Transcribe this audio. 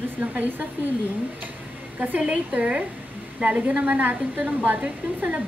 Lang kayo sa filling. Kasi later, lalagyan naman natin to ng buttercream sa labas.